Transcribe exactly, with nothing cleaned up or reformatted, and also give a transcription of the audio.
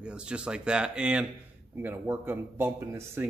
It goes just like that. And I'm gonna work on bumping this thing.